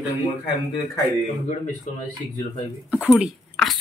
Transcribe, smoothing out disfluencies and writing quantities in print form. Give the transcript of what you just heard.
ମୁଁ କେବେ ଖାଇଦେବି। ଗୋଟେ ମିସ୍ କଲ୍ 605। ଖୁଡ଼ି।